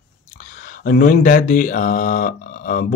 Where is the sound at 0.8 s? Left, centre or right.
Left.